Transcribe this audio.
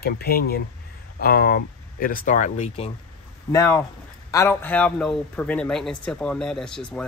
Pinion, it'll start leaking. Now, I don't have no preventive maintenance tip on that. That's just one